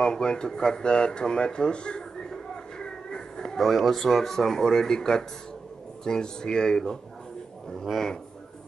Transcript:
I'm going to cut the tomatoes, but we also have some already cut things here.